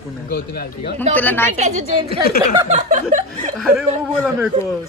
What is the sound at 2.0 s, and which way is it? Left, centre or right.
Speech, left.